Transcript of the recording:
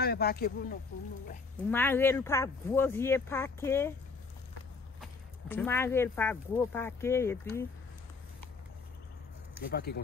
Mare pake pou nou wè. Ou mare l pa gwo vye pake. Ou mare l pa gwo pake epi. Yon pake.